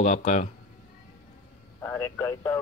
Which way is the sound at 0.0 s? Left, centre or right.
Left.